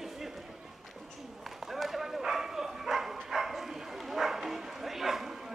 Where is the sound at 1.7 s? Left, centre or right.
Centre.